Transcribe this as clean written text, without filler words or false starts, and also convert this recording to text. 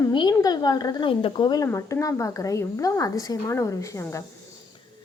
மீன்கள் வாழ்கிறது நான் இந்த கோவிலில் மட்டும்தான் பார்க்குறேன். எவ்வளோ அதிசயமான ஒரு விஷயங்க.